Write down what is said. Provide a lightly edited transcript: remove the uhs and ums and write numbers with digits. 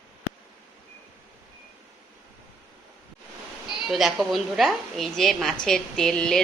তো দেখো বন্ধুরা, এই যে মাছের তেলের।